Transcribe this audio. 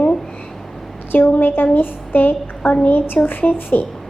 You make a mistake or need to fix it.